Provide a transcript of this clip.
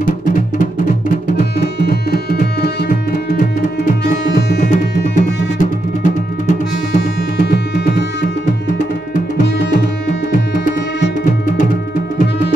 (no speech)